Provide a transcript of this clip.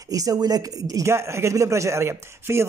يسوي لك راح يقعد بال pressure area. في.